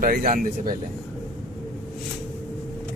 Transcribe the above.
जान दे से पहले।